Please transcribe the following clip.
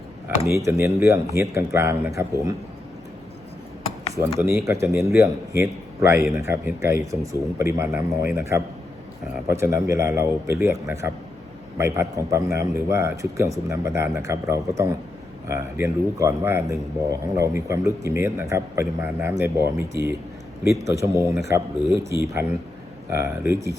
อันนี้จะเน้นเรื่อง head กลางๆนะครับผม ส่วนตัวนี้ก็จะเน้นเรื่อง head ไกลนะครับ head ไกลทรงสูงปริมาณน้ำน้อยนะครับเพราะฉะนั้นเวลาเราไปเลือกนะครับ ใบพัดของปั๊มน้ำหรือว่าชุดเครื่องสูบน้ำบาดาลนะครับ เราก็ต้อง เรียนรู้ก่อนว่า 1 บ่อของเรามีความลึกกี่เมตรนะครับ ปริมาณน้ำในบ่อมีกี่ลิตรต่อชั่วโมงนะครับ หรือกี่พัน หรือกี่